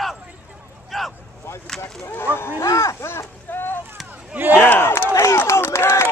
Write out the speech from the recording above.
Yeah. There you go, man.